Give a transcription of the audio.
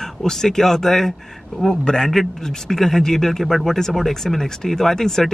उससे क्या होता है, वो ब्रांडेड स्पीकर हैं JBL के, but what is about XM and XT? तो I think.